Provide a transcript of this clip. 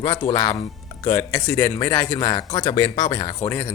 ว่าตูรามเกิดอุบิเหตุไม่ได้ขึ้นมา ก็จะเบนเป้าไปหาโคเน่ทัน